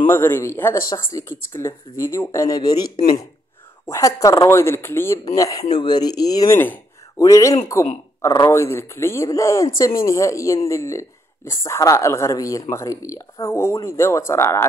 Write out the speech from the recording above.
مغربي. هذا الشخص اللي كيتكلم في الفيديو أنا بريء منه، وحتى الرويض الكليب نحن بريئين منه. ولعلمكم الرويض الكليب لا ينتمي نهائيا للصحراء الغربية المغربية، فهو ولد وترعرع.